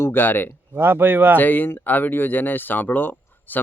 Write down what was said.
ઉગારે. વાહ ભાઈ વાહ. જય હિન્દ. આ વિડીયો જેને સાંભળો.